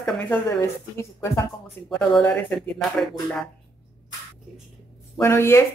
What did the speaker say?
Camisas de vestir cuestan como $50 en tienda regular. Bueno, y